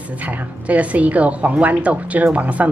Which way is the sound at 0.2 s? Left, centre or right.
Right.